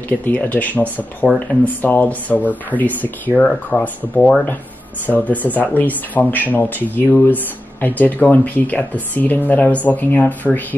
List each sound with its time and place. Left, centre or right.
0.2 s speech: left